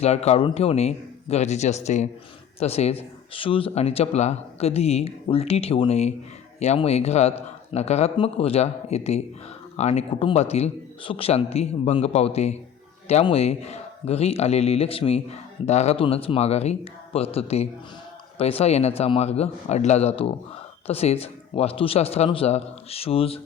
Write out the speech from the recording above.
काढून ठेवणे गरजेचे असते. तसेच शूज आणि चपला कधीही उलटी ठेवू नये. यामुळे घरात नकारात्मक ऊर्जा येते आणि कुटुंबातील सुखशांती भंग पावते. त्यामुळे घरी आलेली लक्ष्मी दारातूनच माघारी परतते. पैसा येण्याचा मार्ग अडला जातो. तसेच वास्तुशास्त्रानुसार शूज.